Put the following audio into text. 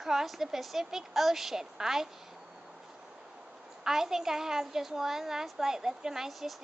Across the Pacific Ocean. I think I have just one last flight left in my system.